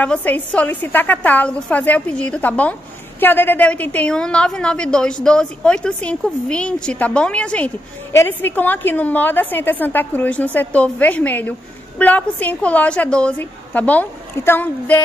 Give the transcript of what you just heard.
Para vocês solicitar catálogo, fazer o pedido, tá bom? Que é o DDD 81 992 12 8520, tá bom, minha gente? Eles ficam aqui no Moda Center Santa Cruz, no setor vermelho, bloco 5, loja 12, tá bom? Então, dê